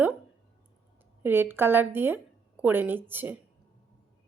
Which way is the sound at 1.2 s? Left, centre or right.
Centre.